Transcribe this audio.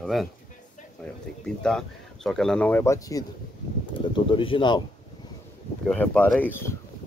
Tá vendo? Aí, ó, tem que pintar, só que ela não é batida. Ela é toda original. O que eu reparo é isso.